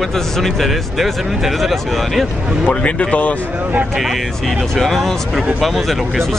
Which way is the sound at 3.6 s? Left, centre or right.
Right.